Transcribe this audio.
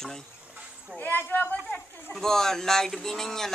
नहीं। वो लाइट भी नहीं है।